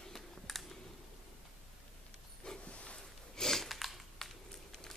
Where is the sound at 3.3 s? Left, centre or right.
Centre.